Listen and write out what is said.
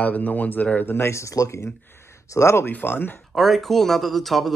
And the ones that are the nicest looking. So that'll be fun. All right, cool. Now that the top of the